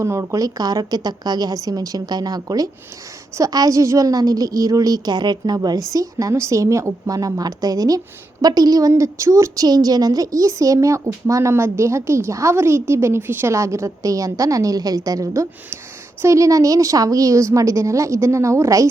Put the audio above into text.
ನೋಡ್ಕೊಳ್ಳಿ. ಖಾರಕ್ಕೆ ತಕ್ಕಾಗೆ ಹಸಿಮೆಣ್ಸಿನ್ಕಾಯಿನ ಹಾಕ್ಕೊಳ್ಳಿ. So as usual ನಾನಿಲ್ಲಿ ಈರುಳ್ಳಿ, ಕ್ಯಾರೆಟ್ನ ಬಳಸಿ ನಾನು ಸೇಮಿಯಾ ಉಪ್ಮಾನ ಮಾಡ್ತಾಯಿದ್ದೀನಿ. ಬಟ್ ಇಲ್ಲಿ ಒಂದು ಚೂರು ಚೇಂಜ್ ಏನಂದರೆ, ಈ ಸೇಮಿಯಾ ಉಪ್ಮಾ ನಮ್ಮ ದೇಹಕ್ಕೆ ಯಾವ ರೀತಿ ಬೆನಿಫಿಷಿಯಲ್ ಆಗಿರುತ್ತೆ ಅಂತ ನಾನಿಲ್ಲಿ ಹೇಳ್ತಾ ಇರೋದು. ಸೊ ಇಲ್ಲಿ ನಾನು ಏನು ಶಾವಿಗೆ ಯೂಸ್ ಮಾಡಿದ್ದೀನಲ್ಲ, ಇದನ್ನು ನಾವು ರೈಸ್.